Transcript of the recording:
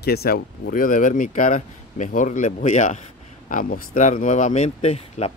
Que se aburrió de ver mi cara, mejor les voy a mostrar nuevamente la